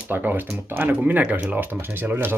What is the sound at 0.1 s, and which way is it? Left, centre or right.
Speech, right.